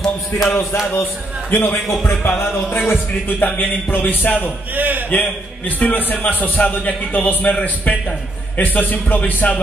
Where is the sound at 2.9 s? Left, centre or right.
Left.